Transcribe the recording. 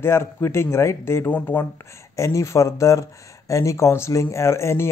They are quitting, right? They don't want any further, any counseling or any.